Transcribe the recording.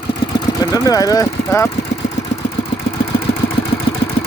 เห็นแล้วเหนื่อยเลยนะครับ